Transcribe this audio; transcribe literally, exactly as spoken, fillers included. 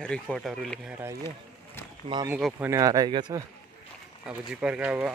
रिपोर्टहरू लेखेर आइयो। मामुको फोन हराएको छ। अब जिपरका अब।